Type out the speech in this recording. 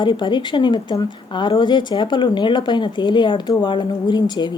వారి పరీక్ష నిమిత్తం ఆ రోజే చేపలు నీళ్లపైన తేలియాడుతూ వాళ్లను ఊరించేవి.